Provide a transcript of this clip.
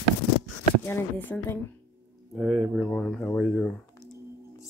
You wanna do something? Hey everyone, how are you?